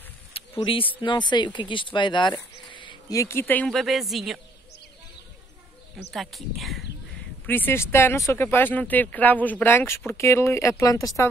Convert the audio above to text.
Por isso não sei o que é que isto vai dar. E aqui tem um bebezinho. Está aqui. Por isso este ano sou capaz de não ter cravos brancos porque a planta está